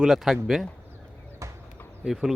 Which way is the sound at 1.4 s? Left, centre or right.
Right.